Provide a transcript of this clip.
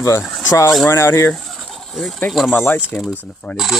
A trial run out here. I think one of my lights came loose in the front. It did.